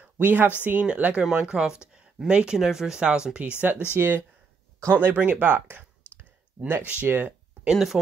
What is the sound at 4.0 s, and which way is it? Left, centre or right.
Speech, right.